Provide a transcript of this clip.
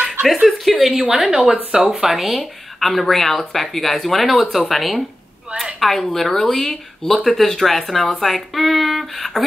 This is cute. And you wanna know what's so funny? I'm gonna bring Alex back for you guys. You wanna know what's so funny? What? I literally looked at this dress and I was like, I